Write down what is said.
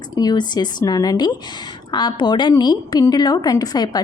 Use చేస్తున్నానండి. ఆ పౌడర్ని పిండిలో 25%